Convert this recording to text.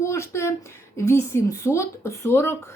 Коштує 840.